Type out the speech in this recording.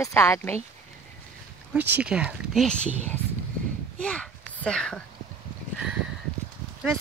Beside me. Where'd she go? There she is. Yeah, so.